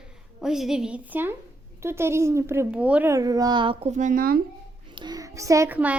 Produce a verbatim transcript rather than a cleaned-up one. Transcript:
Ось дивіться. Тут різні прибори, раковина. Все як має.